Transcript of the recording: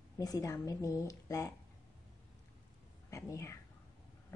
เม็ดสีดำเม็ดนี้และ แบบนี้ค่ะ